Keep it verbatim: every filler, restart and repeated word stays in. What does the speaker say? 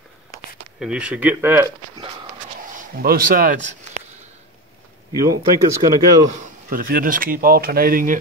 And you should get that on both sides. You won't think it's gonna go, but if you just keep alternating it.